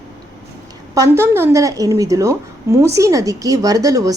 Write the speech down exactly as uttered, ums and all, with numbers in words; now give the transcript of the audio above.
పంతొమ్మిది వందల ఎనిమిదిలో మూసీ నదికి వరదలు.